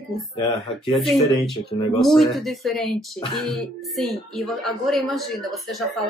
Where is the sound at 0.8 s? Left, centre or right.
Centre.